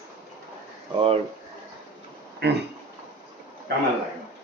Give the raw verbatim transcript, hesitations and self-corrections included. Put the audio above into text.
और कामाला लागला.